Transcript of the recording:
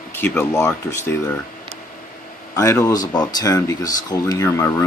keep it locked or stay there. Idle is about 10 because it's cold in here in my room.